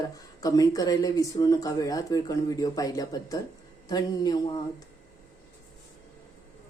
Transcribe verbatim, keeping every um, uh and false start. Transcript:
Comment करायला विसरू नका. वेळात वेळ काढून व्हिडिओ पाहिल्याबद्दल धन्यवाद.